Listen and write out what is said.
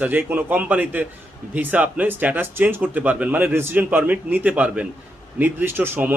যে কোনো কোম্পানিতে ভিসা আপনি স্ট্যাটাস চেঞ্জ করতে পারবেন, মানে রেসিডেন্ট পারমিট নিতে পারবেন নির্দিষ্ট সময়।